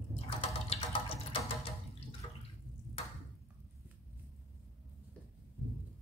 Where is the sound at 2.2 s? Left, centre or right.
Centre.